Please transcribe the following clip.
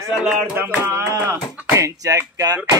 ఆడదామా, ఎంచక్క.